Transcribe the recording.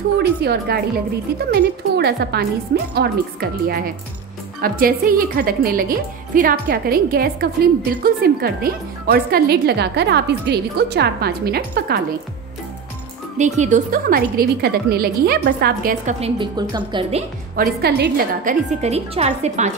थोड़ी सी और गाढ़ी लग रही थी तो मैंने थोड़ा सा पानी इसमें और मिक्स कर लिया है। अब जैसे ही ये खदकने लगे फिर आप क्या करें, गैस का फ्लेम बिल्कुल सिम कर दें और इसका लिड लगाकर आप इस ग्रेवी को 4-5 मिनट पका लें। देखिए दोस्तों, हमारी ग्रेवी खदकने लगी है। बस आप गैस का फ्लेम बिल्कुल कम कर दें और इसका लिड लगाकर इसे करीब 4 से 5